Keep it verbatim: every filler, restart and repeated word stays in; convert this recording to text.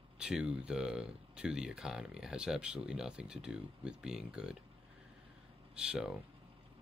to the to the economy. It has absolutely nothing to do with being good. So.